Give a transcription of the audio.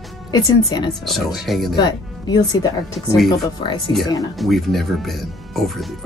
It's in Santa's village. So hang in there. But you'll see the Arctic Circle before I see Santa. We've never been over the